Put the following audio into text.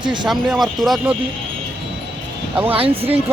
সামনে আমার তুরাগ নদী এবং আইন শৃঙ্খলা।